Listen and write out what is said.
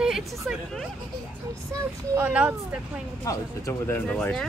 It's just like, It's so cute. Oh, now they're playing with each other. It's over there in the light.